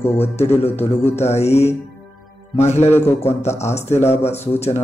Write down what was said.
ఒత్తిడులు తొలగుతాయి. మహిళలకు కొంత ఆస్తిలాభ సూచన.